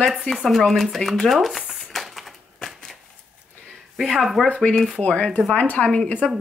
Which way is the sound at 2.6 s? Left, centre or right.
Centre.